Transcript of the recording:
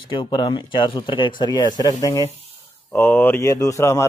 इसके ऊपर हम 4 सूत्र का एक सरिया ऐसे रख देंगे और ये दूसरा हमारा।